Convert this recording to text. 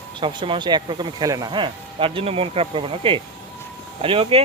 সবসময় মানুষ একরকম খেলে না, হ্যাঁ, তার জন্য মন খারাপ করবেন। ওকে, আরে ওকে।